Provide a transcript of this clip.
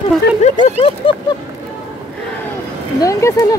Doon ka sa labas.